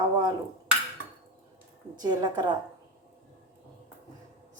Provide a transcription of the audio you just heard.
ఆవాలు, జీలకర్ర.